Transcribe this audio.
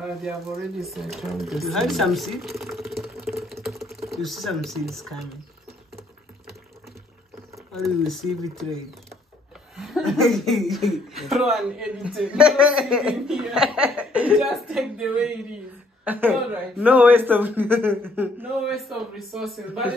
They have already settled. You had some seed? You see some seeds coming. Or you will sieve it right. Throw and edited. No sieving here. Just take the way it is. All right. No waste of No waste of resources. But